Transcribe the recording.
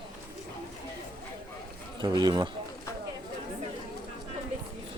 Ka bi ma.